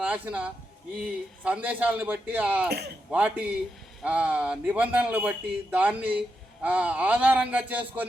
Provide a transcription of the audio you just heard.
రాసిన ఈ సందేశాలను బట్టి, వాటి నిబంధనలు బట్టి దాన్ని ఆధారంగా చేసుకొని.